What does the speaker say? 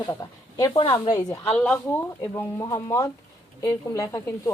টাকা। এরপর আমরা এই যে আল্লাহু এবং মোহাম্মদ এরকম লেখা কিন্তু।